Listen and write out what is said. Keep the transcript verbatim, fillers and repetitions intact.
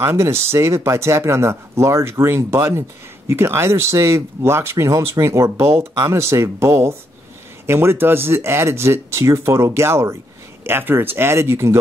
I'm gonna save it by tapping on the large green button. You can either save lock screen, home screen, or both. I'm gonna save both. And what it does is it adds it to your photo gallery. After it's added, you can go